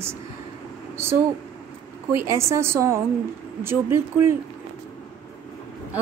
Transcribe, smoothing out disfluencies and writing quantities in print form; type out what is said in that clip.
So कोई ऐसा song जो बिल्कुल।